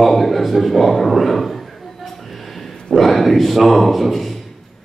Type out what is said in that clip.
Him as he was walking around writing these songs of.